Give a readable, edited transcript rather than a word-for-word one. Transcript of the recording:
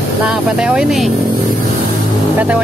Nah, PTO ini. PTO.